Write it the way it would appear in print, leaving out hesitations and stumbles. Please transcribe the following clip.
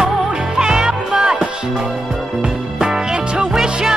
Have much intuition.